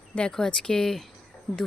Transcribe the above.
দেখো আজকে।